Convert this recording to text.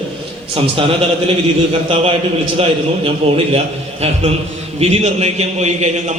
സംസ്ഥാന തലത്തിലെ വിധികർത്താവായിട്ട് വിളിച്ചതായിരുന്നു. ഞാൻ പോണില്ല. കാരണം വിധി നിർണ്ണയിക്കാൻ പോയി കഴിഞ്ഞാൽ.